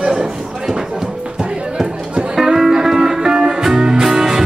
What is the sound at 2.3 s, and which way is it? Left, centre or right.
Music, centre.